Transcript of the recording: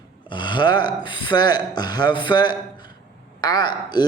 ஹ ஃப ஹஃப அ.